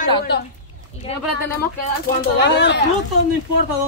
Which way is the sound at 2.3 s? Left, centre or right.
Left.